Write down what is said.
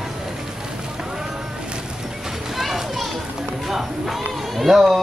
Hello.